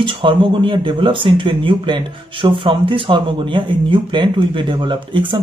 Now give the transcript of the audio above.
Each hormogonia develops into a new plant. So from this hormogonia, a new plant will be developed.